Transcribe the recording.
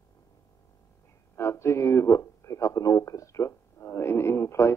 Now, do you pick up an orchestra in place?